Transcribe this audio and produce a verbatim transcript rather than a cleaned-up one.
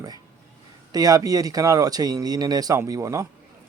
တစ်ရာပြည့်ရဲ့ဒီခဏတော့အချိန်လေးနည်းနည်းစောင့်ပြီးပေါ့နော်။